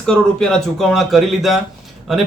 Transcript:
કરોડ રૂપિયાના ચૂકવણા કરી લીધા અને.